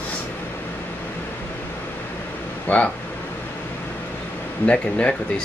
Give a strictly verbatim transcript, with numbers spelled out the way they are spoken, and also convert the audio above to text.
Wow. Neck and neck with these.